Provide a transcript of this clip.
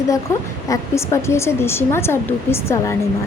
দেখো, এক পিস পাঠিয়েছে দেশি মাছ আর দু পিস চালানি মাছ।